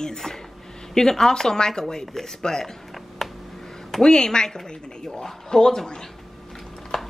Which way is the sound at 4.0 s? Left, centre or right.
Centre.